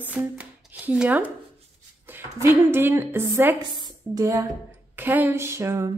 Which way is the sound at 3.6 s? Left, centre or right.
Right.